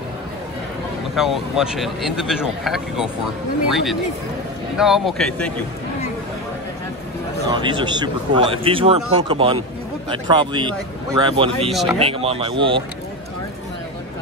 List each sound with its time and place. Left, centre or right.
1.1 s speech: centre
7.4 s a man's voice: centre
11.7 s speech: centre
12.1 s a man's voice: centre